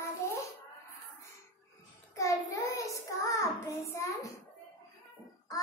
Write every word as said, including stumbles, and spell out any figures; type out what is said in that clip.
अरे कर लो इसका ऑपरेशन।